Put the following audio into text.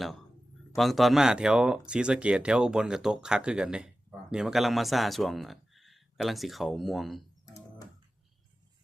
แล้ว บางตอนมาแถวศรีสะเกษแถวอุบลก็ตกคักคือกันเด้ นี่มันกำลังมาซาช่วงกำลังสิเข้าม่วง อ๋อ